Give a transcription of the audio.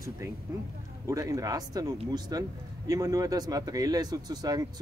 Zu denken oder in Rastern und Mustern immer nur das Materielle sozusagen.